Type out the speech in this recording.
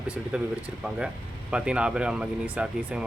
அப்படி சொல்லிட்டு தான் விவரிச்சிருப்பாங்க. பார்த்தீங்கன்னா ஆபிரகாம் மகன் ஈசாக்கு, ஈசாக்கு.